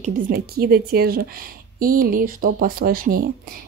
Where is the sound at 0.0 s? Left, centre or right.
Right.